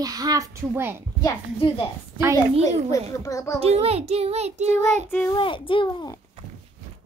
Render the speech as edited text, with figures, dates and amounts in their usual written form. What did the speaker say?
Have to win. Yes, do this. Do this. I need to win. Please, please, please, please, please. Do it, do it, do it. Do it, do it, do it.